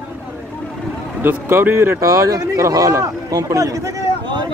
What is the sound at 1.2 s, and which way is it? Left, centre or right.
Speech, right.